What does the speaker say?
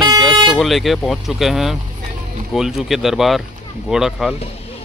Guest को लेके पहुंच चुके हैं गोलजू के दरबार घोड़ाखाल।